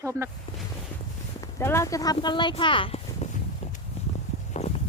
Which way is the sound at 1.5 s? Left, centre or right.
Centre.